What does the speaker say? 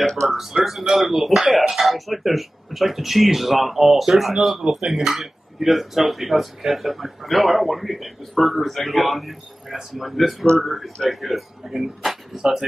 That burger. So there's another little thing. Look at that. It's like the cheese is on all sides. There's another little thing that he doesn't tell people. Got some ketchup, my friend. No, I don't want anything. This burger is that good. Onions. I got some onions. This burger is that good. I can saute.